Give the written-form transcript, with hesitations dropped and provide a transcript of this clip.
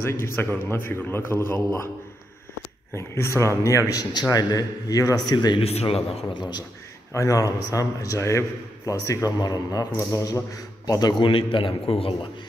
Gipsokartondan figuralar qilganlar. Lyustralar необычный, chiroyli, yevro stildagi lyustralardan, hurmatli obunachilar. Aynalarimiz ham ajoyib plastik ramlardan, hurmatli obunachilar, подоконник dan ham qo'yganlar.